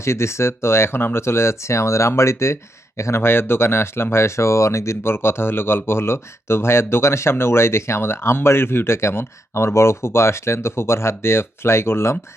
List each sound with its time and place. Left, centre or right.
0.0 s speech: left